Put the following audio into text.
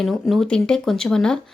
నువ్వు తింటే కొంచెమన్నా.